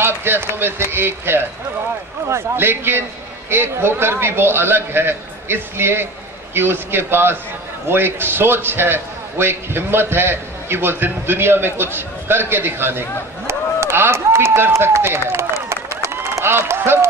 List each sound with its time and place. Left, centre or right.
0.0 s a man's voice: right
13.5 s run: right